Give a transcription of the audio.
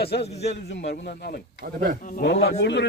Esas güzel üzüm var. Bundan alın. Hadi be. Vallahi Burdur.